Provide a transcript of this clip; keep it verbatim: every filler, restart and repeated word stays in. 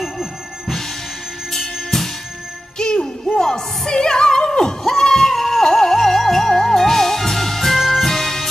救我小凤。